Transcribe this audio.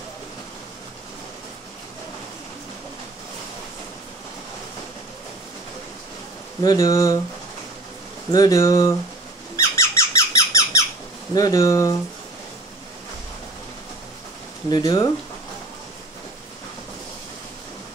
Ludo, Ludo, Ludo, Ludo.